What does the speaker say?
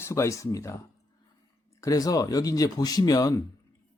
수가 있습니다. 그래서 여기 이제 보시면